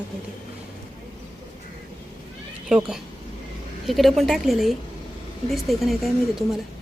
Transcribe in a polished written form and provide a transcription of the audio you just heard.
दाखवते. हो का, इकडे पण टाकलेलं आहे, दिसतंय का नाही काय माहिती तुम्हाला.